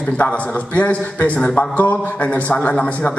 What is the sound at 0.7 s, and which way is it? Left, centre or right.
A man's voice, left.